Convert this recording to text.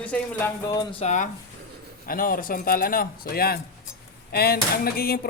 Same lang doon sa ano, horizontal ano. So yan. And ang nagiging